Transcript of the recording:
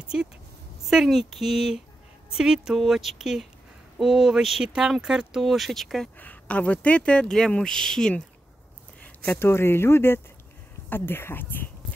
Сорняки, цветочки, овощи, там картошечка. А вот это для мужчин, которые любят отдыхать.